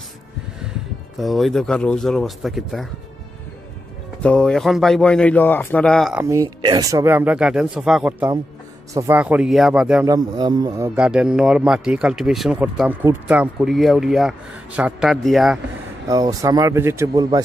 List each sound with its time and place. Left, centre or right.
1.2 s speech: centre
4.2 s speech: centre
6.2 s speech: centre
10.0 s speech: centre
11.0 s speech: centre
16.1 s speech: centre